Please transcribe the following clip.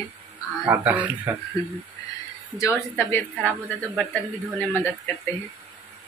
आधा। जोर से तबीयत खराब होता है तो बर्तन भी धोने में मदद करते हैं।